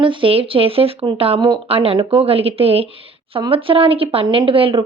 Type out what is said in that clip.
Save చేసేసుకుంటాము అని అనుకోగలిగితే సంవత్సరానికి 12,000.